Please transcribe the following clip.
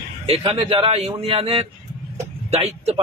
এখানে যারা ইউনিয়নের দায়িত্ব।